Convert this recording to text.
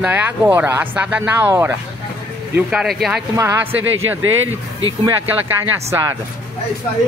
É agora, assada na hora. E o cara aqui vai tomar a cervejinha dele e comer aquela carne assada. É isso aí.